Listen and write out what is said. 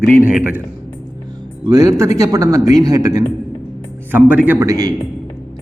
Green hydrogen. വേർതിരിക്കപ്പെടുന്ന green hydrogen സംഭരിക്കപ്പെടുകയും